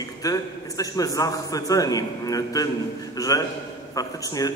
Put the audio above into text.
Gdy jesteśmy zachwyceni tym, że faktycznie